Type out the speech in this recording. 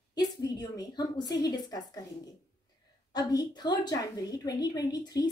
इस वीडियो में हम उसे ही डिस्कस करेंगे। अभी 3 जनवरी 2023।